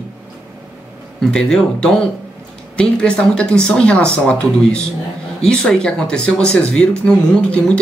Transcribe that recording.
Entendeu? Então, tem que prestar muita atenção em relação a tudo isso. Isso aí que aconteceu, vocês viram que no mundo tem muita